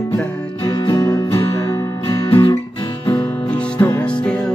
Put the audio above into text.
Detalles de uma vida, histórias que.